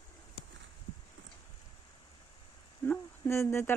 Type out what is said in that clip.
Ну, не.